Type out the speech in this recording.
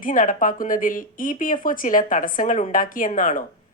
നടപ്പാക്കുന്നതിൽ EPFO ചില തടസ്സങ്ങൾ ഉണ്ടാക്കിയെന്നാണോ?